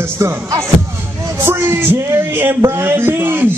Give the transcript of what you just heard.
Jerry and Brian B.